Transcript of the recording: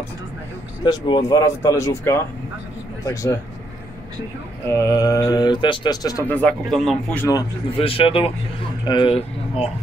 Też było dwa razy talerzówka, także też tam ten zakup tam nam późno wyszedł. O.